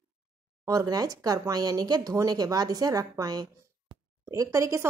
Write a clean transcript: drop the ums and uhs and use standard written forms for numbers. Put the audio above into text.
Organise कर पाएँ, यानी कि धोने के बाद इसे रख पाएँ। तो एक तरीके से।